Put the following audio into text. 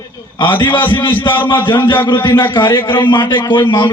આદિવાસી વિસ્તારમાં જનજાગૃતિના કાર્યક્રમ માટે કોઈ મામલતદાર.